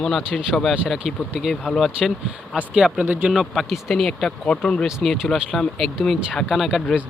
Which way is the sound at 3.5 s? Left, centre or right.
Centre.